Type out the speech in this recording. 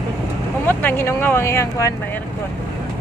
Umot nang hinungaw ang iyang kuan ba aircon.